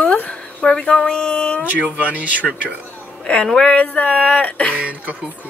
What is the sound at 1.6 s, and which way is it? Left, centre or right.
Speech, right.